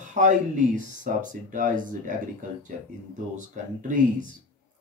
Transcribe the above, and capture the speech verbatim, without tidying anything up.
Highly subsidized agriculture in those countries.